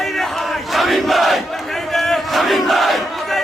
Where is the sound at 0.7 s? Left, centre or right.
Centre.